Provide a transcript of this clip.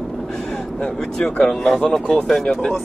なんか宇宙からの謎の光線によって。